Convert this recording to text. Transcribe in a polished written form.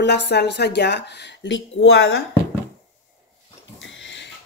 La salsa ya licuada.